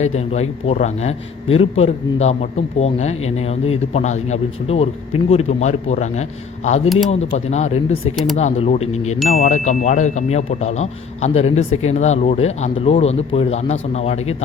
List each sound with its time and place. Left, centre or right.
0.0 s speech: left
6.8 s speech: centre
7.3 s speech: left